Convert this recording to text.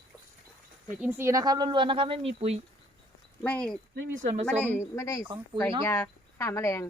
เห็ดอินทรีย์นะคะล้วนๆนะคะ ไม่มีปุ๋ย ไม่ ไม่มีส่วนผสม ไม่ได้ ของปุ๋ยเนอะ ใส่ยาฆ่าแมลง